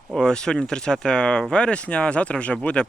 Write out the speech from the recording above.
Сьогодні 30 вересня, завтра вже буде.